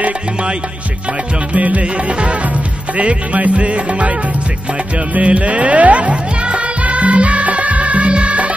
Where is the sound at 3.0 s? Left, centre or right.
Right.